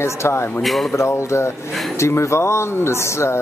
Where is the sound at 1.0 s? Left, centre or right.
Left.